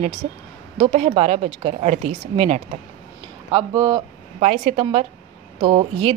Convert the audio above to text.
से दोपहर 12:38 तक। अब 22 सितंबर तो ये।